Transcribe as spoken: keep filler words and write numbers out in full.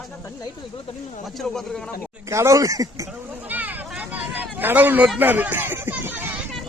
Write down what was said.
கடவுள் கடவுள் நொட்டினாரு.